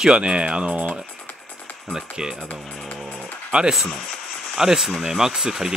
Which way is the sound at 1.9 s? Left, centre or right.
Centre.